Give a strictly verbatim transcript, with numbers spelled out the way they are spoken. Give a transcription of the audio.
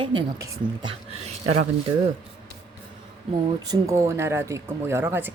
내놓겠습니다. 여러분들 뭐 중고나라도 있고 뭐 여러 가지.